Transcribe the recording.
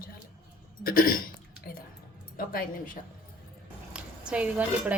చాలు, ఇదా ఒక 5 నిమిషాలు. సో ఇదిగోండి, ఇప్పుడు.